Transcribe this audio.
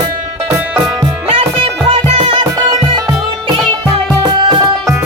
লাজে ভরা তোর দুটি নয়ন।